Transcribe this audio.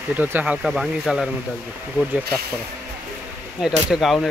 এটা হচ্ছে হালকা বাঙ্গি কালারের মধ্যে আসবে, গর্জিয়াস কাজ করা। এটা হচ্ছে গাউনের।